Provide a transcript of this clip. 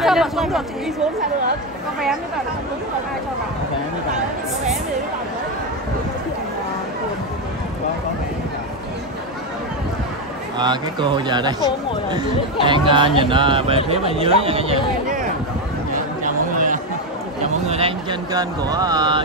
Sao mà xuống được chị? Đi xuống sao được? Có vé mới vào được, đúng không? Ai cho vào? Vé mới vào. Có vé mới vào. À, cái cô giờ đây đang nhìn về phía bên dưới nha cả nhà. Chào mọi người. Chào mọi người đang trên kênh của.